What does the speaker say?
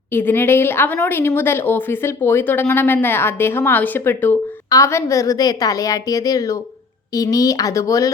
ഇതിനിടയിൽ അവനോട് ഇനി മുതൽ ഓഫീസിൽ പോയി തുടങ്ങണമെന്ന് അദ്ദേഹം ആവശ്യപ്പെട്ടു. അവൻ വെറുതെ തലയാട്ടിയതേയുള്ളൂ. ഇനി അതുപോലുള്ള.